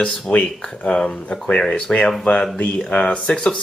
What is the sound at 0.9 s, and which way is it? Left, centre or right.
Speech, left.